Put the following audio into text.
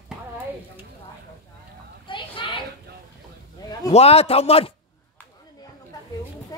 Quá thông minh.